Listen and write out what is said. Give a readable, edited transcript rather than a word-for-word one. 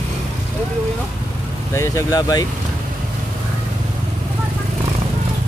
Layo siya glabay.